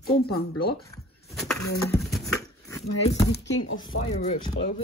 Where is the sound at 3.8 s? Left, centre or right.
Centre.